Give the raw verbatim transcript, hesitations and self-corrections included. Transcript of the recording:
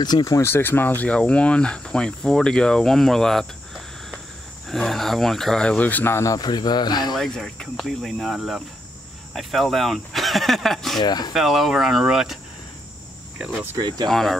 thirteen point six miles, we got one point four to go, one more lap. And I want to cry. Luke's knotting up pretty bad. My legs are completely knotted up. I fell down. Yeah. I fell over on a rut. Got a little scraped up. On a